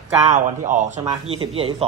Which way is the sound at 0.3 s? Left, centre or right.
Right.